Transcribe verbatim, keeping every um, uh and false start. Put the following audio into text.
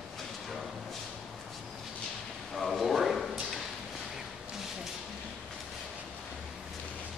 Nice job. Uh, Lori? Okay.